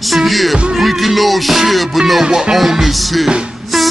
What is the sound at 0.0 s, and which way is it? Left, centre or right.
Music, centre.